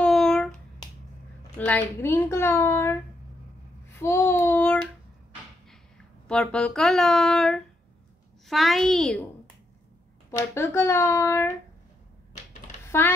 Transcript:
Light green color. 4. Purple color. 5. Purple color. 5.